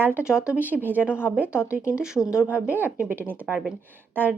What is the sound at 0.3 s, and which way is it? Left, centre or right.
Speech, centre.